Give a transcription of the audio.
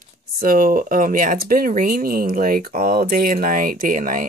So, yeah, it's been raining like all day and night, day and night.